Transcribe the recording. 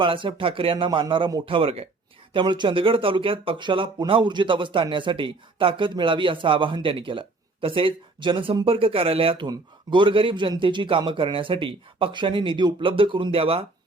बाळासाहेब ठाकरे यांना मानणारा मोठा वर्ग आहे. त्यामुळे चंदगड तालुक्यात पक्षाला पुन्हा ऊर्जित अवस्था आणण्यासाठी ताकद मिळावी, असं आवाहन त्यांनी केलं. तसेच जनसंपर्क कार्यालयातून गोरगरीब जनतेची कामं करण्यासाठी पक्षाने निधी उपलब्ध करून द्यावा.